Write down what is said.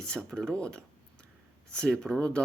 Ця природа. Це є природа.